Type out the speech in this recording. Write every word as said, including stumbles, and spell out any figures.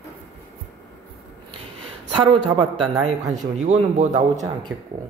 사로잡았다, 나의 관심을. 이거는 뭐 나오지 않겠고.